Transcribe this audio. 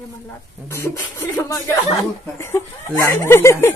Más larga. La joya.